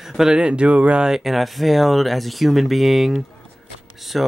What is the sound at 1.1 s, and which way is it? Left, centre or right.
Speech, centre.